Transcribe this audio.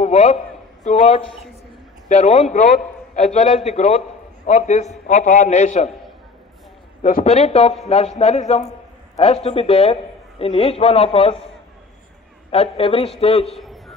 Work towards their own growth as well as the growth of our nation. The spirit of nationalism has to be there in each one of us at every stage.